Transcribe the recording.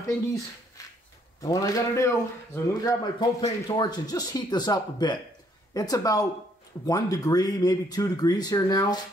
Fingies. And what I gotta do is I'm gonna grab my propane torch and just heat this up a bit. It's about 1 degree, maybe 2 degrees here now.